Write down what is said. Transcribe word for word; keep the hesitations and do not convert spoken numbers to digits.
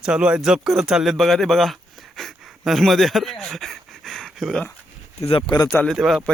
चालू आहे, जप करत चाललेत बघा ते बघा नर्मदे हर. हे बघा, ते जप करत चालले ते बघा.